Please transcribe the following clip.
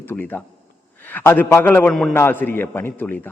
துளிதான். அது பகலவன் முன்னால் சிறிய பனித்துளிதான்.